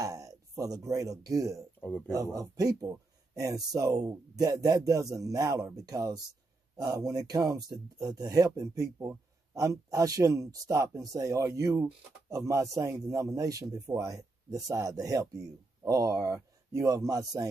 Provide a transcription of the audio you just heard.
For the greater good of people. And so that doesn't matter, because when it comes to helping people, I shouldn't stop and say, are you of my same denomination before I decide to help you, or you of my same